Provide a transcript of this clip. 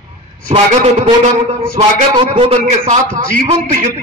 स्वागत उद्बोधन के साथ जीवंत युद्ध।